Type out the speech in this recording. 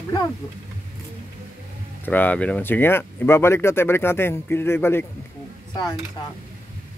Vlog. Grabe naman. Sige nga, ibabalik natin, ibalik natin. Pwede daw ibalik. Saan? Sa?